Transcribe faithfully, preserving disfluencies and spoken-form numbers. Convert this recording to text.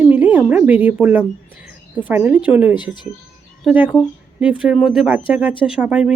মিলেই আমরা বেরিয়ে পড়লাম। তো ফাইনালি চলেও এসেছি। তো দেখো, লিফটের মধ্যে বাচ্চা কাচ্চা সবাই মিলে।